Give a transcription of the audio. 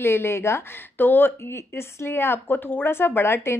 ले लेगा। तो इसलिए आपको थोड़ा सा बड़ा टिन।